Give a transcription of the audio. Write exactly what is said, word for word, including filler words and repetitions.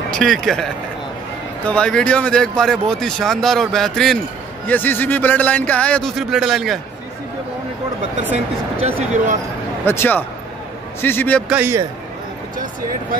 ठीक है, तो भाई वीडियो में देख पा रहे बहुत ही शानदार और बेहतरीन। ये CCB blood line का है या दूसरी ब्लड लाइन का है? बहत्तर सैंतीस पचासी जीरो आठ। अच्छा, सीसीबीएफ का ही है। पचासी एट।